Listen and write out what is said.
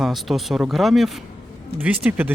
140 грамів 250.